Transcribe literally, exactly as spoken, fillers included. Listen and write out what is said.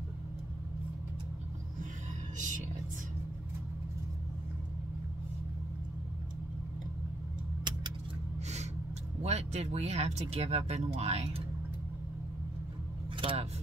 Shit. What did we have to give up and why? Love.